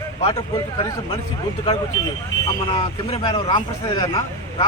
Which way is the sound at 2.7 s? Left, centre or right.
Centre.